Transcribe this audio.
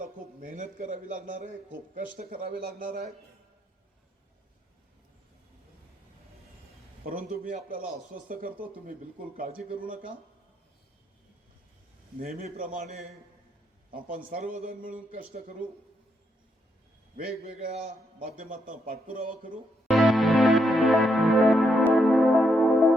खूप मेहनत करावी लागणार आहे, खूप कष्ट करावे लागणार आहे. परंतु मी आपल्याला आश्वस्त करतो, तुम्ही बिलकुल काळजी करू नका. नेहमीप्रमाणे आपण सर्वजण मिळून कष्ट करू, वेगवेगळ्या माध्यमातून पाठपुरावा करू.